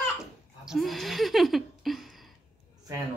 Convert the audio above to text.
वापस आ जाओ। फैन।